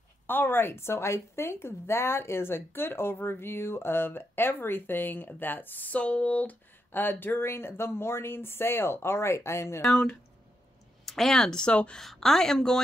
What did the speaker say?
All right, so I think that is a good overview of everything that sold during the morning sale. All right, I am going to... And so I am going